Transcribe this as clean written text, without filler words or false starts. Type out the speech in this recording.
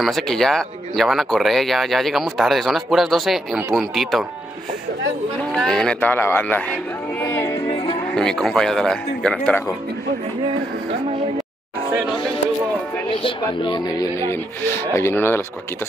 Me hace que ya van a correr, ya llegamos tarde. Son las puras 12 en puntito. Ahí viene toda la banda. Y mi compa allá atrás, que nos trajo. Ahí viene, viene, viene. Ahí viene uno de los cuaquitos.